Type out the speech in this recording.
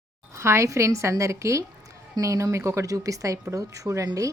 Hi friends అందరికీ, నేను మీకు ఒకటి చూపిస్తా ఇప్పుడు చూడండి.